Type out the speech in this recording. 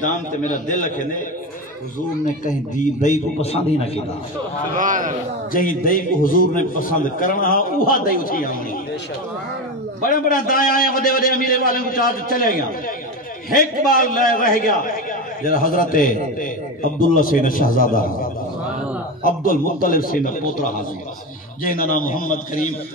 میدان تے میرا دل اکھیندے، حضور نے کہیں دائی کوں پسند ہی نہ کیتا۔ جہیں دائی کوں حضور نے پسند کرݨا ہا، اوہا دائی اتھی آوݨی۔ بڑے بڑے دائیاں آئیاں، وݙے وݙے امیریں والیں کوں چا تے چلے ڳیا۔ ہک ٻال رہ ڳیا، جیڑھا حضرت عبداللہ سئیں دا شہزادہ ہا، عبدالمطلب سئیں دا پوترا ہا، جیندا ناں محمد کریم۔